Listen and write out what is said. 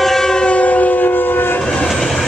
(no speech)